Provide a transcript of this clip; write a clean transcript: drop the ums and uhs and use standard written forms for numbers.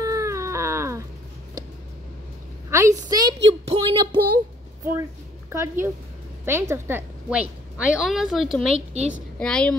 I saved you, pineapple, for cut you. Fans of that. Wait, I honestly to make this, and I.